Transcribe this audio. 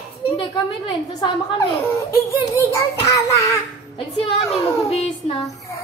Hindi, kami rin. Sasama kami. Ikaw di ka sama. Ay, si Mami, magbibihis na.